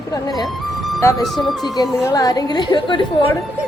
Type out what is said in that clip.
അങ്ങനെയാ വിഷമിച്ചിരിക്കാൻ. നിങ്ങൾ ആരെങ്കിലും ഒരു ഫോൺ.